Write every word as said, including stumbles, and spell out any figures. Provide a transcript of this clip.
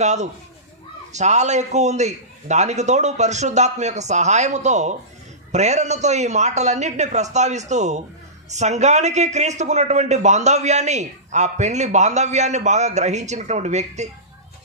కాదు, చాలా ఎక్కువ ఉంది. దానికి తోడు పరిశుద్ధాత్మ యొక్క సహాయముతో, ప్రేరణతో ఈ మాటలన్నింటినీ ప్రస్తావిస్తూ సంఘానికి క్రీస్తుకున్నటువంటి బాంధవ్యాన్ని, ఆ పెండ్లి బాంధవ్యాన్ని బాగా గ్రహించినటువంటి వ్యక్తి.